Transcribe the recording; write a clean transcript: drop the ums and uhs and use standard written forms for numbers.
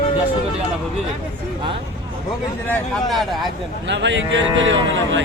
150 কোটি আলাপ হবে। হ্যাঁ না ভাই, এঙ্গে গেলে হবে না ভাই।